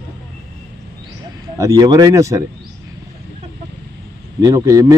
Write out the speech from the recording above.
అది ఎవరైనా సరే, నేను ఒక